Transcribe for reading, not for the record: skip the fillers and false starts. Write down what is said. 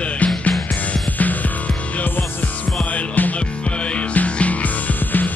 There was a smile on her face.